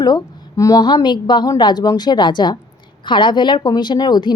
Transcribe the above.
হলো মহামেঘবাহন রাজবংশের রাজা খারাভেলার কমিশনের অধীনে।